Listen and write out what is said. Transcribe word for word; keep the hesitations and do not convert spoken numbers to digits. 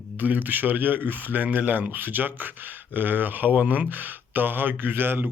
Dışarıya üflenilen sıcak e, havanın daha güzel.